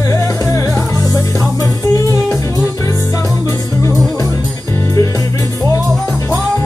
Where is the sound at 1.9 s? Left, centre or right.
Left.